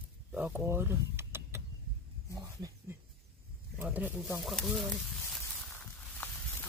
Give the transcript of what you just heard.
Đó coi rồi. Này, này. Ngon đấy, đi vòng khóc nữa này.